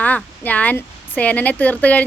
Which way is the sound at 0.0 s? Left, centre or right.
Left.